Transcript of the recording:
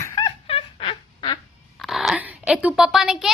એ તું પપ્પાને કે.